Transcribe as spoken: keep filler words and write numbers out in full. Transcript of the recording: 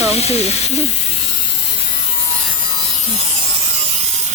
สองสี่.